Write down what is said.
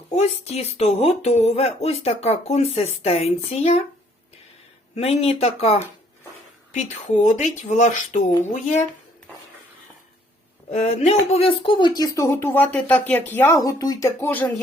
Ось тісто готове, ось така консистенція. Мені така підходить, влаштовує. Не обов'язково тісто готувати так, як я, готуйте кожен.